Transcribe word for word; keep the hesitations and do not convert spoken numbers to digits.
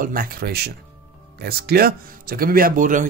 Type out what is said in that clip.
Maceration. It's clear? So कभी भी आप बोल रहे हो।